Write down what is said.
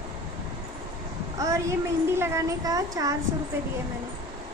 और ये मेहंदी लगाने का 400 रुपये दिए मैंने।